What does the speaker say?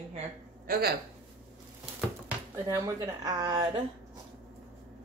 Here. Okay. And then we're gonna add.